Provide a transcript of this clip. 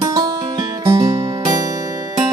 (no speech)